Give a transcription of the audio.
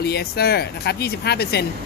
ลีเอสเตอร์นะครับ 25%